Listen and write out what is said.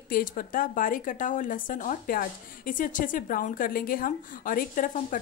तेज पत्ता, बारीक कटा हुआ लहसुन और प्याज। इसे अच्छे से ब्राउन कर लेंगे हम। और एक तरफ हम।